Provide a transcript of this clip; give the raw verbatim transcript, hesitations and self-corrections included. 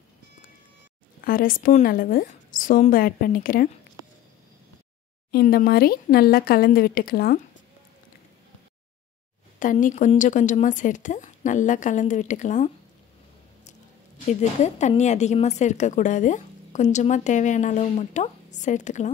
அரை ஸ்பூன் அளவு சோம்பு ஆட் பண்ணிக்கிறேன். இந்த மாதிரி நல்லா கலந்து விட்டுக்கலாம். தண்ணி கொஞ்சம் கொஞ்சமாக சேர்த்து நல்லா கலந்து விட்டுக்கலாம். இதுக்கு தண்ணி அதிகமாக சேர்க்கக்கூடாது, கொஞ்சமாக தேவையான அளவு மட்டும் சேர்த்துக்கலாம்.